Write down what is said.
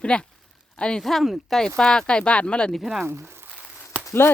พี่เนี่ย อันนี้ทางใกล้ป่าใกล้บ้านมาแล้วนี่พี่น้อง เลย